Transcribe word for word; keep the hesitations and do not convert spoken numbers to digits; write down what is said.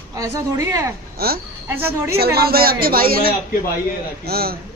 ऐसा थोड़ी है। हाँ? ऐसा थोड़ी है। सलमान भाई आपके भाई है ना? आपके भाई है राखी। हाँ।